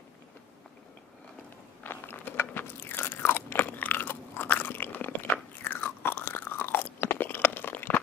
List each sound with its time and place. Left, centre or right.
1.8 s crunch: left